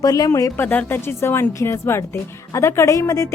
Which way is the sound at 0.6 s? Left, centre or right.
Left.